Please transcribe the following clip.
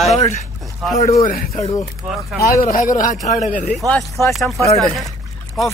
Third वो है, third वो। हाय करो, हाय करो, हाय, थर्ड है। फर्स्ट, फर्स्ट, हम फर्स्ट।